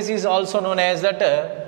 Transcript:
Is also known as that.